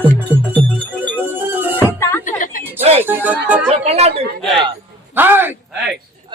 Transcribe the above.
ஏய், ஏய், பல்லாண்டு. ஏய். ஏய்.